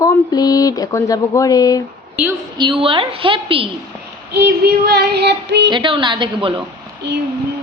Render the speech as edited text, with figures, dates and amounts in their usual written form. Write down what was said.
Complete, এখন যাব ঘরে। If you are happy. If you are happy. এটাও না দেখে বলো। If you.